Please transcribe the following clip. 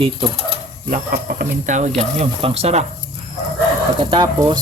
Dito. Lock up pa kaming tawag yan. Yun, pangsara. Pagkatapos,